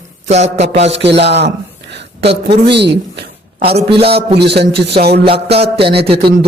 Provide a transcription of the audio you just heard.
तपास केला. तत्पूर्वी आरोपीला पोलिसांची चाहूल लागतात त्याने तेथून.